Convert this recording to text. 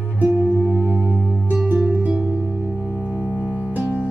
(no speech)